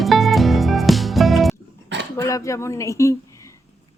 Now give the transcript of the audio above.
গোলাপ জামুন নেই।